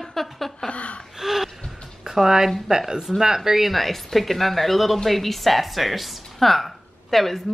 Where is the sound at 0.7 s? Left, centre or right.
Left.